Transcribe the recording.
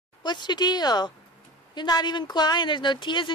What's your deal? You're not even crying. There's no tears.